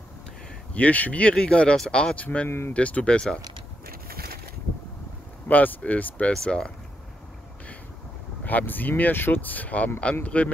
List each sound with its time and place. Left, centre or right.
0.7 s speech: left
5.5 s speech: left
6.3 s speech: centre
8.5 s speech: left